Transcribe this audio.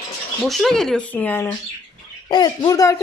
Boşuna geliyorsun yani. Evet, burada.